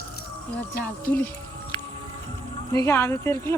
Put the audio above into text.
এবার জাল তুলি, দেখি আদতেরগুলো।